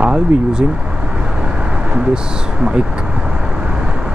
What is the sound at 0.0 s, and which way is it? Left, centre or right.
Speech, centre.